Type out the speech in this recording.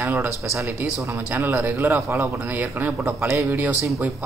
சேனலோட speciality. So நம்ம சேனலை ரெகுலராக ஃபாலோ பண்ணுங்கள். ஏற்கனவே போட்ட பழைய வீடியோஸையும் போய்